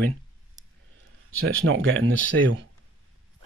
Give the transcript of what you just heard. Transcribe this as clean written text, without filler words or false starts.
So it's not getting the seal.